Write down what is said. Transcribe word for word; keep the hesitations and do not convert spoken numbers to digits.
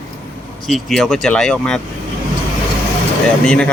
ขี้เกลียวก็จะไหลออกมา แบบนี้นะครับ